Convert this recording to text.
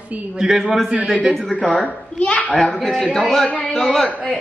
You guys want to see what they did to the car? Yeah. I have a picture. Don't look. Don't look.